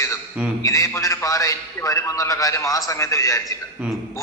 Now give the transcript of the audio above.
ഇതേപോലെ ഒരു പാര എനിക്ക് വരുമെന്നുള്ള കാര്യം ആ സമയത്ത് വിചാരിച്ചില്ല.